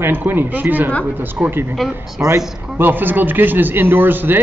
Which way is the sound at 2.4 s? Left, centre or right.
Centre.